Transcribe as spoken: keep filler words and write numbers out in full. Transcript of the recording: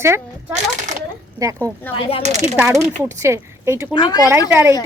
চলো। দেখো কি দারুণ ফুটছে এইটুকুনি কড়াইটা আর এই।